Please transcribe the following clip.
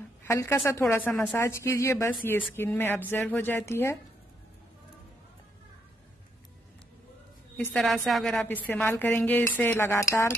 हल्का सा थोड़ा सा मसाज कीजिए, बस ये स्किन में ऑब्जर्व हो जाती है। इस तरह से अगर आप इस्तेमाल करेंगे इसे लगातार।